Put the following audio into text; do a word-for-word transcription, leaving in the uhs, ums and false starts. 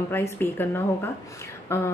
Price पे करना होगा।